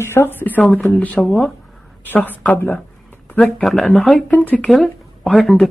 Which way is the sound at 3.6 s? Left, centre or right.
Centre.